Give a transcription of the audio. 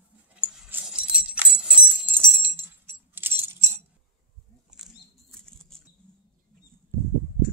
(no speech)